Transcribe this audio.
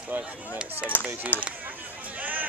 Strikes, man at second base either.